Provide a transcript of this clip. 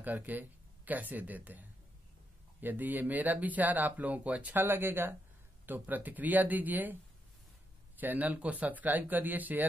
करके कैसे देते हैं। यदि ये मेरा विचार आप लोगों को अच्छा लगेगा तो प्रतिक्रिया दीजिए, चैनल को सब्सक्राइब करिए, शेयर।